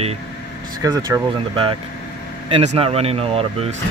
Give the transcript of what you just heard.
Just because the turbo's in the back and it's not running a lot of boost.